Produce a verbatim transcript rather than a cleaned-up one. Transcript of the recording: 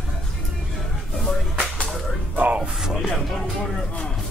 Oh, fuck.